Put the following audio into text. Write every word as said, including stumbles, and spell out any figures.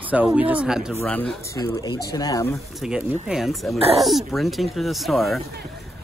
So we just had to run to H and M to get new pants, and we were sprinting through the store.